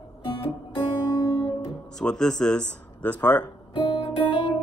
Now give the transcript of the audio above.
So what this is, this part.